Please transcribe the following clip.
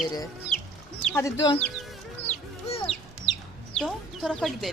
Hadi dön. Dön bu tarafa gidelim.